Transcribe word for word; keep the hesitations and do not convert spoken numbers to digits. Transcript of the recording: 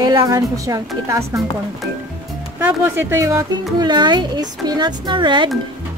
Kailangan ko siyang itaas ng konti. Tapos, ito yung aking gulay, is spinach na red.